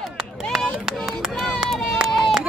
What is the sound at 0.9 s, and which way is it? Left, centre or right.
Run, centre.